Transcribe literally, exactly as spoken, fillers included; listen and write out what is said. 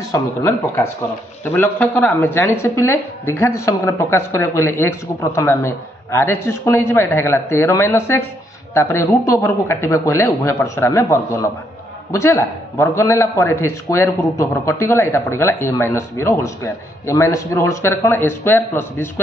ସମୀକରଣରେ ପ୍ରକାଶ କର। ତେବେ ଲକ୍ଷ୍ୟ କର, ଆମେ ଜାଣିଛେ ପିଲେ, ଦ୍ୱିଘାତୀ ସମୀକରଣ ପ୍ରକାଶ କରିବାକୁ ହେଲେ ଏକ୍ସକୁ ପ୍ରଥମେ ଆମେ ଆର୍ ଏଚ୍ ଏସ୍କୁ ନେଇଯିବା। ଏଇଟା ହେଇଗଲା ତେର ମାଇନସ୍ ଏକ୍ସ। ତାପରେ ରୁଟ୍ ଓଭରକୁ କାଟିବାକୁ ହେଲେ ଉଭୟ ପାର୍ଶ୍ୱରେ ଆମେ ବର୍ଗ ନେବା, ବୁଝିହେଲା? ବର୍ଗ ନେଲା ପରେ ଏଠି ସ୍କୋୟାରକୁ ରୁଟ୍ ଓଭର କଟିଗଲା, ଏଇଟା ପଡ଼ିଗଲା ଏ ମାଇନସ୍ ବିର ହୋଲ୍ ସ୍କୋୟାର। ଏ ମାଇନସ୍ ବିର ହୋଲ୍ ସ୍କୋୟାର କ'ଣ? A square plus B square.